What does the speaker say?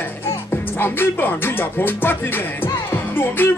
From me born, we a bun batty man. No me.